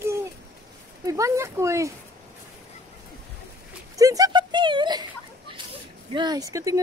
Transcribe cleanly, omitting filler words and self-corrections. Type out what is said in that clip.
Wih, banyak weh. Cin, cepat, Tin. Guys, kau tengok.